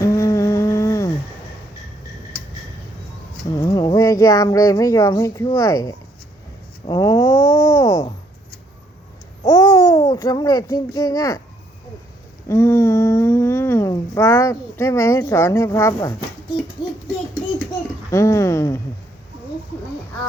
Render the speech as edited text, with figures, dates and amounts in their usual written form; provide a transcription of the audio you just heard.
อืม หนูพยายามเลยไม่ยอมให้ช่วย โอ้ โอ้สำเร็จจริงๆอ่ะ ป้าใช่ไหมให้สอนให้พับอ่ะ ติดติดติดติดติด อืม ไม่อ